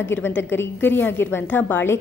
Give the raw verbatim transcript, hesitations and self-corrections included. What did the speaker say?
ಆಗಿರುವಂಥ ಗರಿ ಗರಿಯಾಗಿರುವಂಥ ಬಾಳೆ.